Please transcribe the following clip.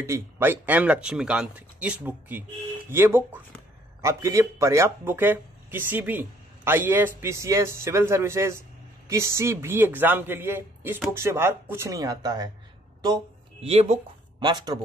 By M Laxmikant. इस book की, ये बुक आपके लिए पर्याप्त बुक है। किसी भी IAS, PCS, civil services, किसी भी एग्जाम के लिए इस बुक से बाहर कुछ नहीं आता है। तो ये book master book.